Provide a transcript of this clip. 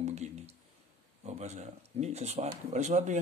Begini. Oh, bahasa ini sesuatu, ada sesuatu yang